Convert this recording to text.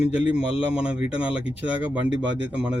నుంచి వెళ్ళి మళ్ళీ మనం రిటర్న్ వాళ్ళకి ఇచ్చేదాకా బండి బాధ్యత మన.